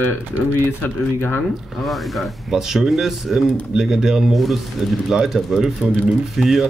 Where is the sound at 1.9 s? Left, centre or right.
Centre.